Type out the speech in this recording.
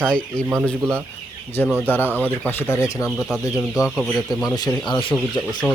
চাই এই মানুষগুলা যেন যারা আমাদের পাশে দাঁড়িয়েছেন, আমরা তাদের জন্য দোয়া করবো যাতে মানুষের আরও।